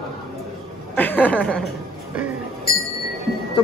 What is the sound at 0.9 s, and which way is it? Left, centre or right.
Speech, centre.